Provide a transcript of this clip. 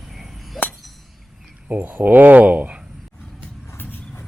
โอ้โห